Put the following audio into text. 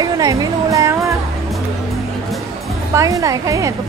อยู่ไหนไม่รู้แล้วอะ ป้าอยู่ไหนใครเห็น?